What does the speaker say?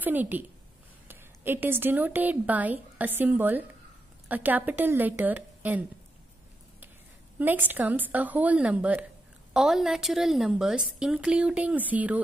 Infinity. It is denoted by a symbol, a capital letter N. Next comes a whole number. All natural numbers including 0.